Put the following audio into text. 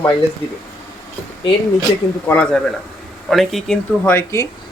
Mileage দিবে, এর নিচে কিন্তু করা যাবে না। অনেকেই কিন্তু হয় কি,